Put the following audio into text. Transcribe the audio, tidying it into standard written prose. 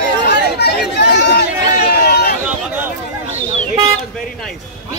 It was very nice.